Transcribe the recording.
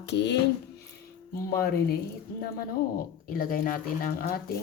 Aking marinate na manok. Ilagay natin ang ating